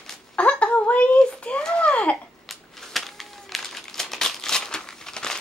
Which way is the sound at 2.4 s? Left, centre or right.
Centre.